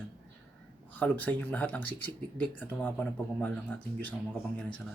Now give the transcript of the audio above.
Makakalob sa inyong lahat ang siksik, dikdik at umapaw ng pagmamahal ng ating Diyos ang makapangyarihan sa lahat.